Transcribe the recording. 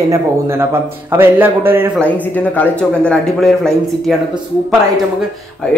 തന്നെ പോകുന്നുണ്ട്. അപ്പം എല്ലാ കൂട്ടുകാരും ഒരു ഫ്ലൈയിങ് സിറ്റി ഒന്ന് കളിച്ച് നോക്കാം. എന്തായാലും അടിപൊളി ഒരു ഫ്ലൈയിങ് സിറ്റിയാണ്. ഇപ്പോൾ സൂപ്പറായിട്ട് നമുക്ക്.